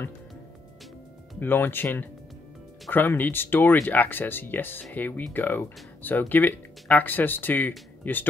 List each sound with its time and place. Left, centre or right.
1.4 s speech: left